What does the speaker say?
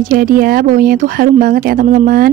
Jadi ya, baunya itu harum banget ya teman-teman.